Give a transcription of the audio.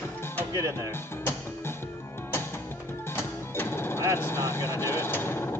Oh, get in there. That's not gonna do it.